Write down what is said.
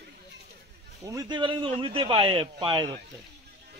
অমৃত বেলা কিন্তু অমৃতে পায়ে পায়ে ধরতে।